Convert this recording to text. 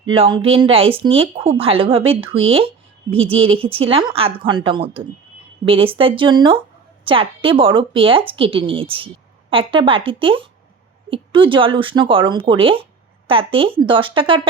Long grain rice নিয়ে খুব ভালোভাবে ধুয়ে ভিজিয়ে রেখেছিলাম আধ ঘন্টা মতন। বেরেস্তার জন্য 4টে বড় পেঁয়াজ কেটে নিয়েছি। একটা বাটিতে একটু জল উষ্ণ গরম করে তাতে 10 টাকার।